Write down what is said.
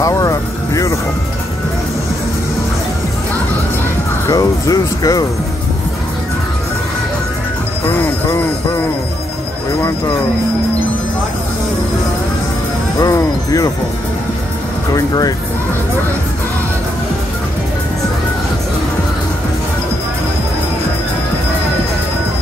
Power up. Beautiful. Go, Zeus, go. Boom, boom, boom. We want those. Boom, beautiful. Doing great.